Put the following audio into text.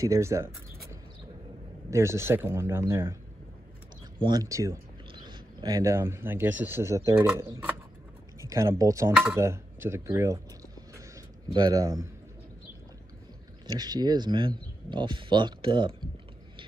See, there's a second one down there. 1, 2. And I guess this is a third. It kind of bolts onto the grill. But there she is, man. All fucked up.